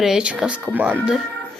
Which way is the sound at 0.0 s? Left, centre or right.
Centre.